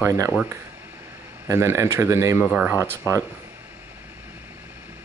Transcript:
Network, and then enter the name of our hotspot.